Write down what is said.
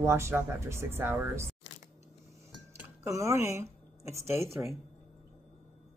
Wash it off after 6 hours. Good morning. It's day 3.